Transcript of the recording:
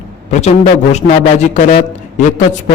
प्रचंड घोषणाबाजी करत एकच.